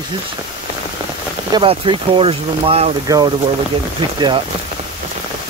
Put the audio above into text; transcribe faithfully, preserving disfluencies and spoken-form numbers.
We got about three quarters of a mile to go to where we're getting picked up.